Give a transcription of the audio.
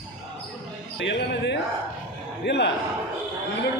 Real అనేది రియలా?